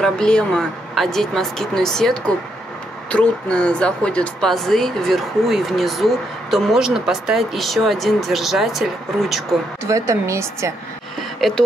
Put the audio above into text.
Проблема одеть москитную сетку, трудно заходят в пазы вверху и внизу, то можно поставить еще один держатель, ручку в этом месте. Это